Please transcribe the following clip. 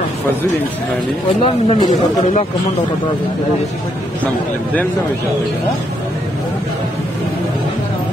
فضول انساني. والله من نمي کړه لا کمنډ او کړه. سم کلم دیم دا.